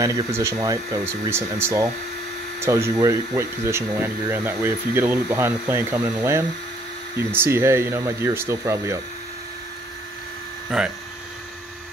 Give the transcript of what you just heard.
Landing gear position light, that was a recent install. Tells you what position your landing gear in. That way, if you get a little bit behind the plane coming in to land, you can see, hey, you know, my gear is still probably up. All right.